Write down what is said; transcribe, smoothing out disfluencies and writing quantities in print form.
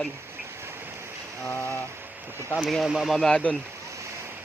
Pupunta kami nga mamaya doon.